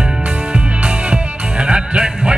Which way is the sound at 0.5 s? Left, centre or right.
Right.